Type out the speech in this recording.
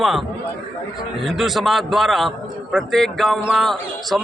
હિન્દુ સમાજ દ્વારા પ્રત્યેક ગામમાં.